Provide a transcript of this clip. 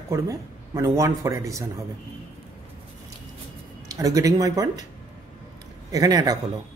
করবে, মানে 1,4 অ্যাডিশন হবে। Are you getting my point? এখানে অ্যাটাক হলো।